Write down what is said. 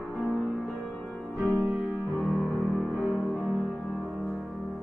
(no speech)